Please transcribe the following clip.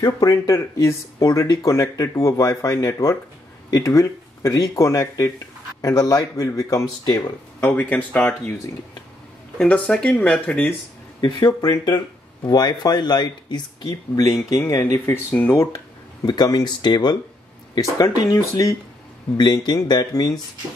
If your printer is already connected to a Wi-Fi network, it will reconnect it and the light will become stable. Now we can start using it. And the second method is, if your printer Wi-Fi light is keep blinking and if it's not becoming stable, it's continuously blinking, that means